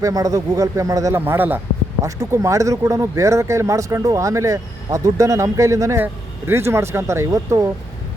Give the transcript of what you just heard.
Pay ಮಾಡೋದು, Google pay ಮಾಡೋದೆಲ್ಲ ಮಾಡಲ್ಲ. ಅಷ್ಟಕ್ಕೂ ಮಾಡಿದರೂ ಕೂಡ ಬೇರೆಯವ್ರ ಕೈಲಿ ಮಾಡಿಸ್ಕೊಂಡು ಆಮೇಲೆ ಆ ದುಡ್ಡನ್ನು ನಮ್ಮ ಕೈಲಿಂದನೇ ರಿಲೀಸ್ ಮಾಡಿಸ್ಕೊಂತಾರೆ. ಇವತ್ತು.